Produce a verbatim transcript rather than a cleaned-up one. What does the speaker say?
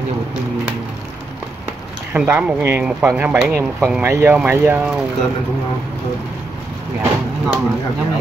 Hai mươi tám một ngàn một phần, hai mươi bảy ngàn một phần, mày vô mày vô. Cơm ăn cũng ngon. Gạo nó ngon rồi, giống.